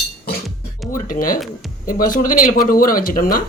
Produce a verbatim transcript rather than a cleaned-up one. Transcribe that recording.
ஊறட்டுங்க. இப்போ சுடுதண்ணியில் போட்டு ஊற வச்சிட்டோம்னா.